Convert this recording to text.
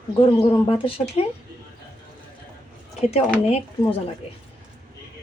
গরম গরম ভাতের সাথে খেতে অনেক মজা লাগে।